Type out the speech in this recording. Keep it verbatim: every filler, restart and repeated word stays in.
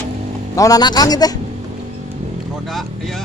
Naon anak Kang teh? Roda, iya.